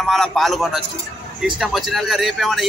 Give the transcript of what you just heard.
పాల్గొనొచ్చు. ఇష్టం వచ్చినట్టుగా రేపేమైనా.